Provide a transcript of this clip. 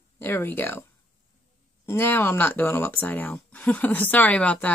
There we go. Now I'm not doing them upside down. Sorry about that.